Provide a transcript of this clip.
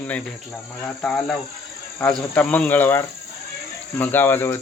नाही भेटला. मग आता आला, आज होता मंगळवार, मग गावाजवळ.